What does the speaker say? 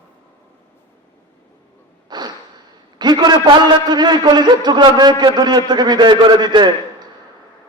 কি করে পারলে তুমি ওই কলিজার টুকরা মেয়েকে দুনিয়ার থেকে বিদায় করে দিতে?